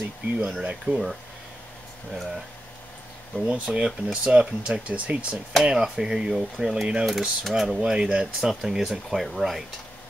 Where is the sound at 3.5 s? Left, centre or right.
Centre.